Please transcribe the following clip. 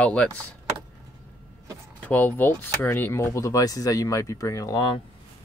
Outlets, 12 volts for any mobile devices that you might be bringing along.